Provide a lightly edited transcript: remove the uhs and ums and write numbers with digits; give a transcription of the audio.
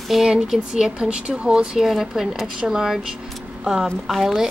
And you can see I punched two holes here and I put an extra large eyelet.